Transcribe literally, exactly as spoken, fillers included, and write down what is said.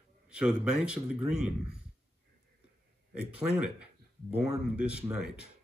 So the Banks of the Green, a planet born this night.